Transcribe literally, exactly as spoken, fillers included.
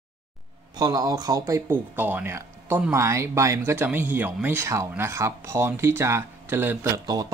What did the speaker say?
พอเราเอาเขาไปปลูกต่อเนี่ยต้นไม้ใบมันก็จะไม่เหี่ยวไม่เฉานะครับพร้อมที่จะเจริญเติบโต